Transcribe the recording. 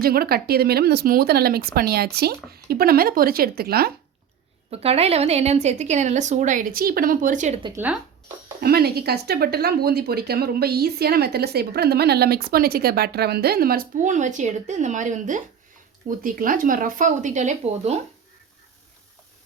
கொஞ்சம் கூட கட்டி எதுவுமே இல்லாமல் இந்த ஸ்மூத்தாக நல்லா மிக்ஸ் பண்ணியாச்சு. இப்போ நம்ம இதை பொரிச்சு எடுத்துக்கலாம். இப்போ கடாயில் வந்து எண்ணெய் சேர்த்துக்கு எண்ணெய் நல்லா சூடாயிடுச்சு. இப்போ நம்ம பொரிச்சு எடுத்துக்கலாம். நம்ம இன்றைக்கி கஷ்டப்பட்டுலாம் பூந்தி பொரிக்காமல் ரொம்ப ஈஸியான மெத்தடில் செய்ய போகிறோம். இந்த மாதிரி நல்லா மிக்ஸ் பண்ணி வச்சுக்க பேட்டரை வந்து இந்த மாதிரி ஸ்பூன் வச்சு எடுத்து இந்த மாதிரி வந்து ஊற்றிக்கலாம். சும்மா ரஃப்பாக ஊற்றிக்கிட்டாலே போதும்.